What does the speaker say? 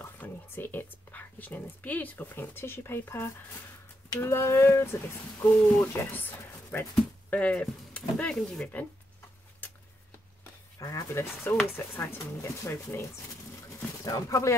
Off, and you can see it's packaged in this beautiful pink tissue paper. Loads of this gorgeous red burgundy ribbon. Fabulous. It's always so exciting when you get to open these. So I'm probably